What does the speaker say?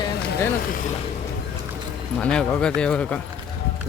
ಏನೂ ಸಿಕ್ಕಿಲ್ಲ. ಮನೆಗೆ ಹೋಗೋದೇ ಇವಾಗ.